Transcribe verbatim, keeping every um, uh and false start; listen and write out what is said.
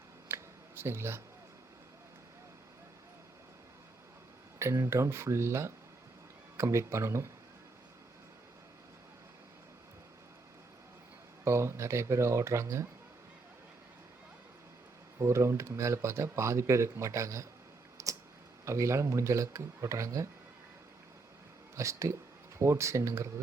சரிங்களா? Ten round ஃபுல்லாக complete பண்ணணும். இப்போ நிறைய பேர் ஓடுறாங்க. ஒரு ரவுண்டுக்கு மேலே பார்த்தா பாதி பேர் இருக்க மாட்டாங்க. அவங்களால முடிஞ்ச அளவுக்கு ஓடுறாங்க. ஃபஸ்ட்டு ஸ்போர்ட்ஸ் என்னங்கிறது.